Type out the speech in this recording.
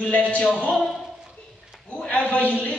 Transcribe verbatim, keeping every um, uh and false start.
Left your home, whoever you live.